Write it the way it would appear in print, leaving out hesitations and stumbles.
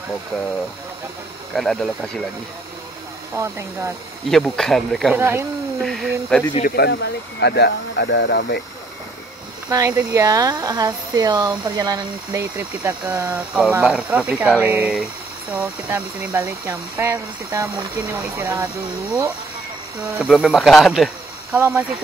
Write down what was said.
Mau ke, kan ada lokasi lagi. Oh, thank God. Iya, bukan mereka. Kirain nungguin tadi di depan ada rame. Nah, itu dia hasil perjalanan day trip kita ke Colmar Tropicale. So kita habis ini balik nyampe, terus kita mungkin mau istirahat dulu. Terus sebelumnya makan. Kalau masih